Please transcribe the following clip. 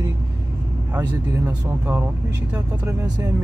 حاجة دير هنا 140 ماشي تاع 85.